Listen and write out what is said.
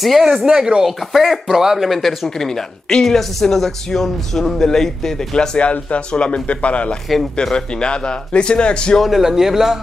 Si eres negro o café, probablemente eres un criminal. Y las escenas de acción son un deleite de clase alta solamente para la gente refinada. La escena de acción en la niebla,